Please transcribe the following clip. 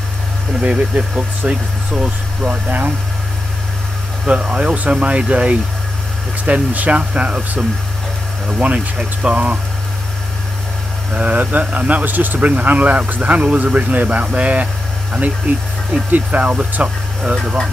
It's going to be a bit difficult to see because the saw's right down. But I also made a extending shaft out of some 1-inch hex bar, and that was just to bring the handle out, because the handle was originally about there, and it did foul the top, the bottom.